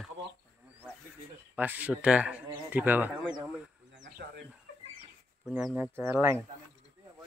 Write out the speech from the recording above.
Pas sudah di bawah. Punyanya celeng.